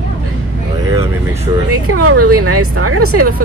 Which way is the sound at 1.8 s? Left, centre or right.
Right.